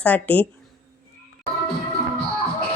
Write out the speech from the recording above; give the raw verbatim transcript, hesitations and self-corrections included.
साठी.